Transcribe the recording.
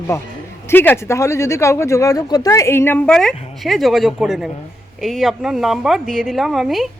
বাহ, ঠিক আছে। তাহলে যদি কাউকে যোগাযোগ করতে হয় এই নাম্বারে সে যোগাযোগ করে নেবে। এই আপনার নাম্বার দিয়ে দিলাম আমি।